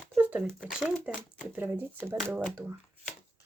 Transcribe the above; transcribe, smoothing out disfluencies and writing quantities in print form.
Просто відпочиньте і приведіть себе до ладу.